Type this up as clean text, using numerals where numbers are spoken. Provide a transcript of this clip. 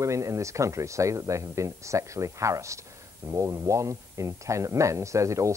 Women in this country say that they have been sexually harassed, and more than 1 in 10 men says it all.